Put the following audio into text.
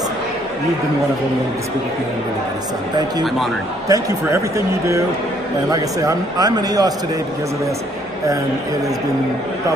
You've been one of them willing to speak with me. I'm really, really son. Thank you. I'm honored. Thank you for everything you do. And like I say, I'm an EOS today because of this, and it has been probably.